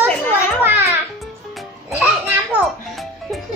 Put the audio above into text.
สวยกว่า น้ำหก